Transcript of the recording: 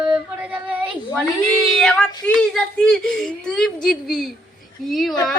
পড়ে যাবে। বলিনি, এবার তুই যাচ্ছি, তুই জিতবি। ই মা।